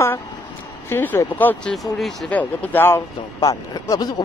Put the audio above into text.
薪水不够支付律师费，我就不知道怎么办了。不是，我。